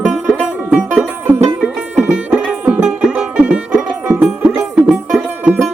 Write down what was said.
(no speech)